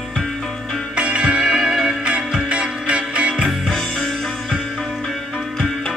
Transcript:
(no speech)